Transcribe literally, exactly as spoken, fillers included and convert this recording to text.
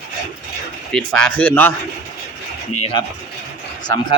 ปิดฝาขึ้นเนาะ นี่ครับ สำคัญ